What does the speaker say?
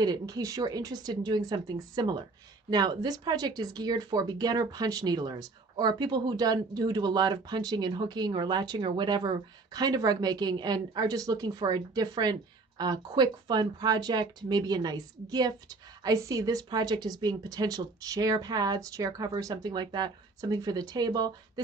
In case you're interested in doing something similar. Now, this project is geared for beginner punch needlers or people who do a lot of punching and hooking or latching or whatever kind of rug making and are just looking for a different quick, fun project, maybe a nice gift. I see this project as being potential chair pads, chair cover, something like that, something for the table.